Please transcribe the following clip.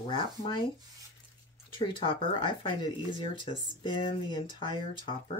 Wrap my tree topper. I find it easier to spin the entire topper.